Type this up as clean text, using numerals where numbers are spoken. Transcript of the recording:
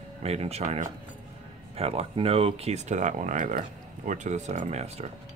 Made in China padlock. No keys to that one either, or to this master.